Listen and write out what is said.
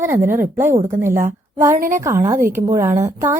അവൻ അതിന് റിപ്ലൈ കൊടുക്കുന്നില്ല. വരുണിനെ കാണാതിരിക്കുമ്പോഴാണ് താൻ